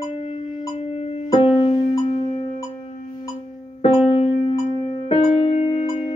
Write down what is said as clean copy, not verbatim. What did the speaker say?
(no speech)